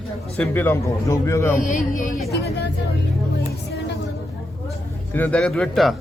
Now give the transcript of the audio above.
Simple অঙ্ক, যোগ বিয়োগের অঙ্ক। তিনের দাগে দুয়েরটা।